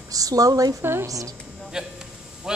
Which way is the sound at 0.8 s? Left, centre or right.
Right.